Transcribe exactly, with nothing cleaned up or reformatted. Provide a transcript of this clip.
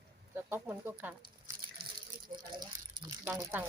สต็อกมันก็ขาด บางสั่ง